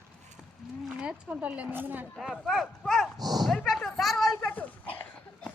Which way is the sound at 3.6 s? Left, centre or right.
Centre.